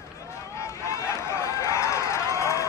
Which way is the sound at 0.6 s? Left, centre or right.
Left.